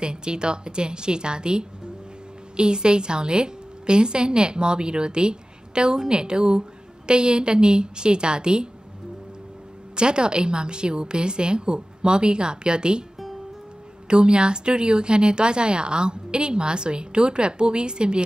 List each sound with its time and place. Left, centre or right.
0.0 s a woman's voice: right
9.9 s a woman's voice: right
14.0 s a woman's voice: right